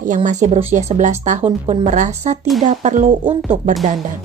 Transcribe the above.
Yang masih berusia 11 tahun pun merasa tidak perlu untuk berdandan.